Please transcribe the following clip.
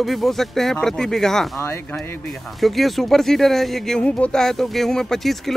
भी बो सकते हैं। हाँ, प्रति बीघा। हाँ, एक बीघा। क्योंकि ये सुपर सीडर है, ये गेहूं बोता है तो गेहूं में 25 किलो।